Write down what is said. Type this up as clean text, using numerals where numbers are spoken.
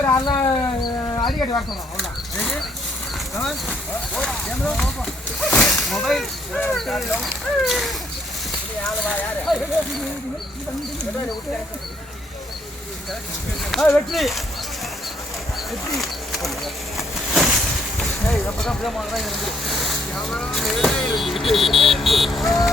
எல்லாம் அடிக்கடி வர சொல்கிறோம், அவ்வளோதான். மொபைல். வெற்றி வெற்றி. ஏய், அப்பதான்.